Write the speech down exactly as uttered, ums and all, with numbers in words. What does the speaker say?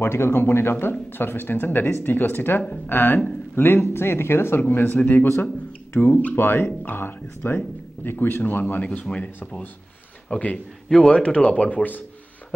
Vertical component of the surface tension, that is T cos theta, and length चाहिँ यतिखेर सर्कमफरेन्सले दिएको छ to pie are. यसलाई equation one मानेको छु मैले सपोज। ओके, यो भयो total upward force.